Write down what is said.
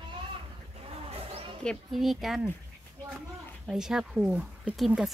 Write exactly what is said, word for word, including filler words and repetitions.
เก็บที่นี่กัน ใบชาพูไปกินกับ